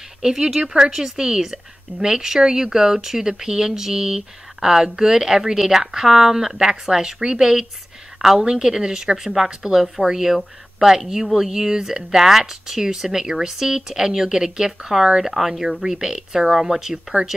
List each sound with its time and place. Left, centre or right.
0.2 s a woman's voice: centre